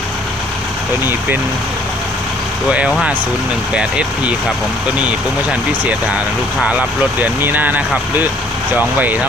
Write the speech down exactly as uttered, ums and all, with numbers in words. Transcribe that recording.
ตัวนี้เป็น ตัว แอล ห้าศูนย์หนึ่งแปด เอส พี ครับผมตัวนี้โปรโมชั่นพิเศษหาลูกค้ารับรถเดือนมีนานะครับ หรือจองไว้